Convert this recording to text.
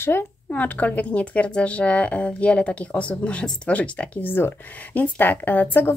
No, aczkolwiek nie twierdzę, że wiele takich osób może stworzyć taki wzór. Więc tak, co go